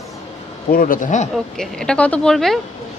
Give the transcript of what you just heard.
পুরোটাতে, হ্যাঁ। ওকে, এটা কত পড়বে?